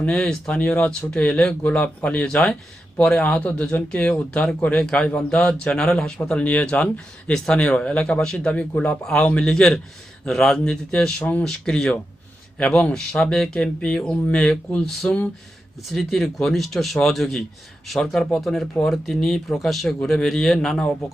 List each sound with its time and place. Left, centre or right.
0.0 s speech: centre
11.2 s speech: left
11.4 s speech: centre
15.9 s speech: centre